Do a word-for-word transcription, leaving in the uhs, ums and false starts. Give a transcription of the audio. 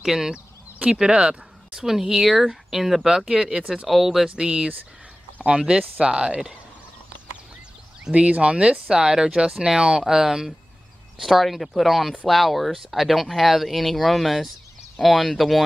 Can keep it up. This one here in the bucket, it's as old as these on this side. These on this side are just now um, starting to put on flowers. I don't have any Romas on the one.